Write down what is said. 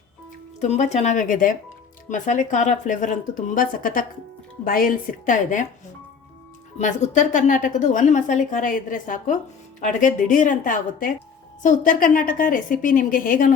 ತುಂಬ ಚೆನ್ನಾಗಾಗಿದೆ. ಮಸಾಲೆ ಖಾರ ಫ್ಲೇವರ್ ಅಂತೂ ತುಂಬ ಸಖತ್ತಾಗಿ ಬಾಯಲ್ಲಿ ಸಿಗ್ತಾ ಇದೆ. ಉತ್ತರ ಕರ್ನಾಟಕದ ಒಂದು ಮಸಾಲೆ ಖಾರ ಇದ್ದರೆ ಸಾಕು, ಅಡುಗೆ ದಿಢೀರ್ ಅಂತ ಆಗುತ್ತೆ. ಸೊ ಉತ್ತರ ಕರ್ನಾಟಕ ರೆಸಿಪಿ ನಿಮಗೆ ಹೇಗೆ.